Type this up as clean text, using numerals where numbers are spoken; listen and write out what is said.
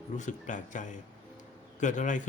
รู้สึกแปลกใจ เกิดอะไร